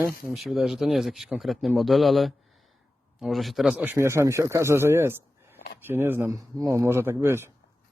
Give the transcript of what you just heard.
Mi się wydaje, że to nie jest jakiś konkretny model, ale może się teraz ośmiesza, mi się okaże, że jest. Się nie znam. No, może tak być.